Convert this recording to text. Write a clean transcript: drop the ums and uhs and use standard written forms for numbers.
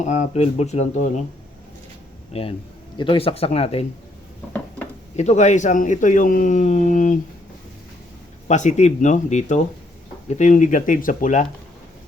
12 volts lang to, no? Ayan. Ito isaksak natin. Ito guys, ito yung positive, no, dito. Ito yung negative sa pula.